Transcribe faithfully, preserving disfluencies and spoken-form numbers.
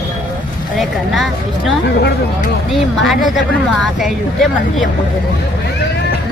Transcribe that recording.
అరే కన్నా విష్ణు, నీ మాట్లాడేటప్పుడు మా సైడ్ చూస్తే మంచి చెప్పుతుంది.